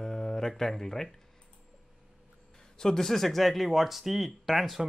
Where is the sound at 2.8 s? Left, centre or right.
Centre.